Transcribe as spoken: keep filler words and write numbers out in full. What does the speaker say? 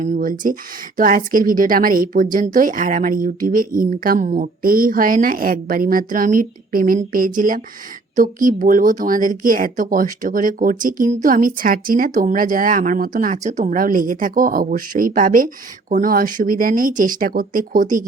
আমি বলছি। তো আজকের ভিডিওটা আমার এই পর্যন্তই। আর আমার ইউটিউবের ইনকাম মোটেই হয় না, একবারই মাত্র আমি পেমেন্ট পেয়েছিলাম। তো কি বলবো তোমাদেরকে, এত কষ্ট করে করছি, কিন্তু আমি ছাড়ছি না। তোমরা যারা আমার মতন আছো তোমরাও লেগে থাকো, অবশ্যই পাবে, কোনো অসুবিধা নেই। চেষ্টা করতে ক্ষতি।